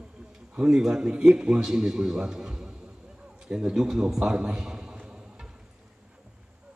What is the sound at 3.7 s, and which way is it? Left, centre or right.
Speech, centre.